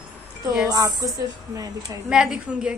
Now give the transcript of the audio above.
तो आपको सिर्फ मैं दिखाई मैं दिखूंगी।